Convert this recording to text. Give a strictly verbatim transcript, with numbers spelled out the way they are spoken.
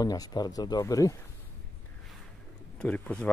Koniarz bardzo dobry, który pozwala.